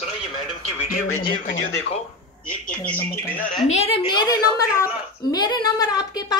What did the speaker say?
सुनो, ये मैडम की वीडियो भेजिए, वीडियो देखो, ये केबीसी की विनर है। मेरे नंबर आपके पास।